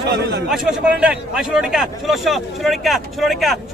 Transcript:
1600 বলেন, 16 টাকা, 1600, 16 টাকা, 16 টাকা।